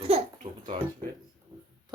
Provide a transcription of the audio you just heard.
Topu takip et.